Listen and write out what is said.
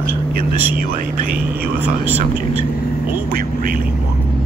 In this UAP UFO subject, all we really want.